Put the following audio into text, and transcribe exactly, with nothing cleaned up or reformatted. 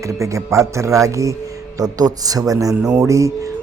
ಕೃಪೆಗೆ ಪಾತ್ರರಾಗಿ ರಥೋತ್ಸವನ ನೋಡಿ.